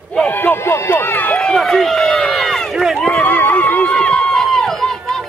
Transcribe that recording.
Go, go, go, go! Come on, team! You're in, you're in, you're in. Easy, easy.